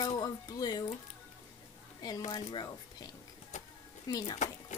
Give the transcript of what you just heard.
Row of blue and one row of pink. I mean, not pink.